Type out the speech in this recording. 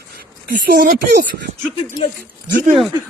Ты снова напился? Что ты, блядь? Дебил.